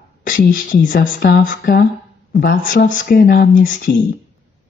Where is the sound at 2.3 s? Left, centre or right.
Left.